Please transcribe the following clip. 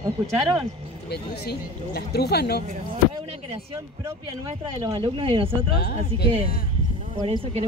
¿Lo escucharon? Sí, las trufas no. Fue una creación propia nuestra de los alumnos y de nosotros, así que por eso queremos.